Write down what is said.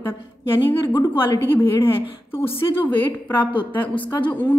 यानी अगर good quality की भेड़ है तो उससे जो वेट प्राप्त होता है, उसका जो ऊन।